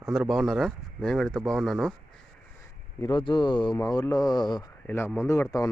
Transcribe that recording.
అందరూ బాగున్నారా? నేను కూడా అయితే బాగున్నాను. ఈరోజు మా ఊర్లో ఇలా మందు కొడతా ఉన్నారు.